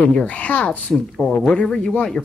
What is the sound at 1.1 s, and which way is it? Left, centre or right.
Speech, centre.